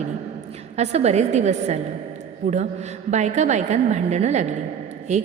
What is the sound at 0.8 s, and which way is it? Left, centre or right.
A woman's voice, right.